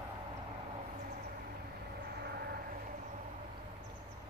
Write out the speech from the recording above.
(no speech)